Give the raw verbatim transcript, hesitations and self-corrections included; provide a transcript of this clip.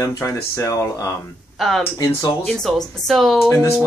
Them trying to sell um, Um, insoles. Insoles. So And this